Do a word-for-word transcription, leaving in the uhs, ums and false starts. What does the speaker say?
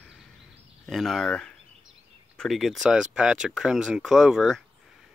In our pretty good sized patch of crimson clover.